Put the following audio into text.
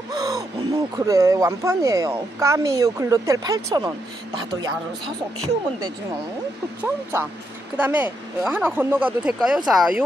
어머, 그래, 완판이에요. 까미유 글로텔 8,000원. 나도 야를 사서 키우면 되지 뭐. 그쵸? 자, 그 다음에 하나 건너가도 될까요? 자, 요.